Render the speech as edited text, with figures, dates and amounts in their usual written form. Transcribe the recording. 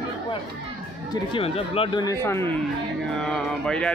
के अरे के भन्छ ब्लड डोनेसन भइरहेको।